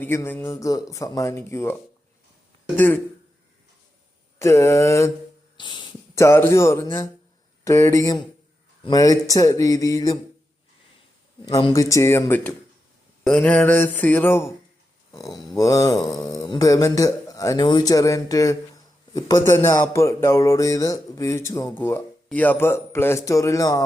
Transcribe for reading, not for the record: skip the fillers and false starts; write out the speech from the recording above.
നിങ്ങൾക്ക് സമ്മാനിക്കുക. ഇതിൽ ചാർജ് കുറഞ്ഞ ട്രേഡിങ്ങും മികച്ച രീതിയിലും നമുക്ക് ചെയ്യാൻ പറ്റും. അതിനിടെ സീറോ പേയ്മെൻറ്റ് അനുഭവിച്ചറിയാനായിട്ട് ഇപ്പം തന്നെ ആപ്പ് ഡൗൺലോഡ് ചെയ്ത് ഉപയോഗിച്ച് നോക്കുക. ഈ ആപ്പ് പ്ലേ സ്റ്റോറിലും.